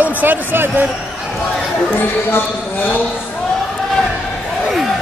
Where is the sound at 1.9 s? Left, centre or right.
Left.